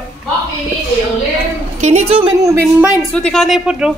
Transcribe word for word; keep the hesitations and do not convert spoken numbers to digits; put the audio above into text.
Kini chu min min main su ti khan ei phawt ro.